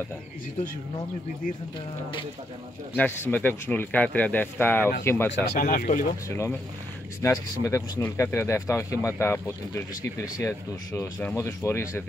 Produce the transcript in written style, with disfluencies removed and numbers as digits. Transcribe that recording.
Ζητώ συγγνώμη επειδή ήρθαν τα. Στην άσκηση συμμετέχουν συνολικά 37 οχήματα. Ξανά αυτό λίγο. Συγγνώμη. Στην άσκηση συμμετέχουν συνολικά 37 οχήματα από την πυροσβεστική υπηρεσία, τους συναρμόδιους φορείς.